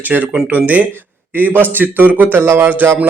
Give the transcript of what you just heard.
చేరుకుంటుంది. ఈ బస్ చిత్తూరుకు తెల్లవారుజామున.